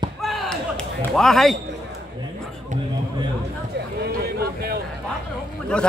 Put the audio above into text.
Quá hay. Có thể.